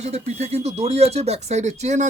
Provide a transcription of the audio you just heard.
সাথে পিঠে কিন্তু দড়ি আছে, ব্যাক সাইডে চেন।